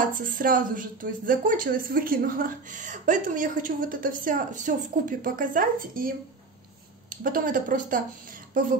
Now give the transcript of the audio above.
Сразу же, то есть закончилось, выкинула. Поэтому я хочу вот это все вкупе показать, и потом это просто.